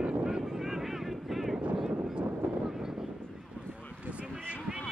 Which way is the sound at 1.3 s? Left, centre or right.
Centre.